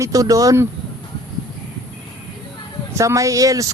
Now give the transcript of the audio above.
Ito doon. Sa may Els.